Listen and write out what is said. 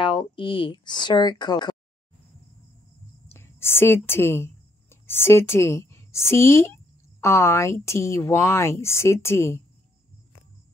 Circle. City, city, C-I-T-Y, city.